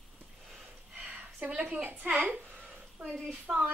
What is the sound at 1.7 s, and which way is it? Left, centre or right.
Speech, right.